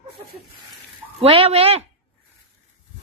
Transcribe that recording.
เวเว